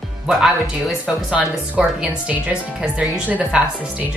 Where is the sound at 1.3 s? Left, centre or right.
Centre.